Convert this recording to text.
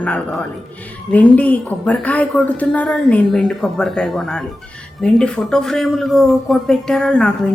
కావాలి. వెండి కొబ్బరికాయ కొడుతున్నారు వాళ్ళు, నేను వెండి కొబ్బరికాయ కొనాలి. వెండి ఫోటో ఫ్రేములు పెట్టారు వాళ్ళు, నాకు.